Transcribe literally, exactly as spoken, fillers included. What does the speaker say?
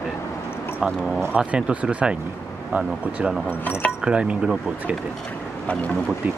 あのアセントする際にあのこちらの方にねクライミングロープをつけてあの登っていく。